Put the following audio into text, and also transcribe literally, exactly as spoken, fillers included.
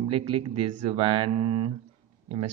Simply click this one. You must.